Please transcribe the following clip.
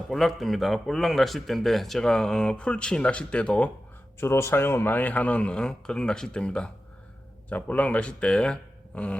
볼락대입니다. 볼락 낚싯대인데 제가 풀치 낚싯대도 주로 사용을 많이 하는 그런 낚싯대입니다. 자, 볼락 낚싯대.